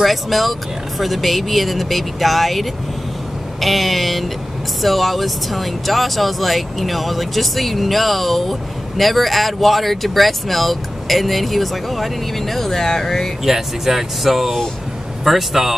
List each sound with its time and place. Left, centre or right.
0.0 s speech: centre
13.4 s speech: centre